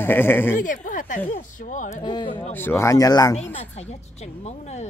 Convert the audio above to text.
Suav hab Nyab Laj.